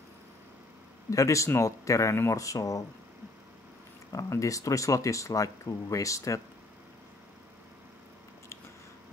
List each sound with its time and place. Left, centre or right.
1.1 s speech: left
4.1 s speech: left